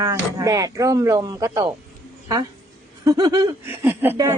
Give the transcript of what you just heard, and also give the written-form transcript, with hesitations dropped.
างนะคะ แดดร่มลมก็ตก ฮะ แดด